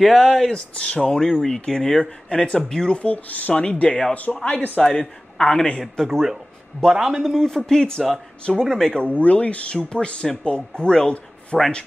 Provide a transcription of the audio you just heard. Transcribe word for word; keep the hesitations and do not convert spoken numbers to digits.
Guys, Tony Rican here, and it's a beautiful sunny day out, so I decided I'm gonna hit the grill. But I'm in the mood for pizza, so we're gonna make a really super simple grilled French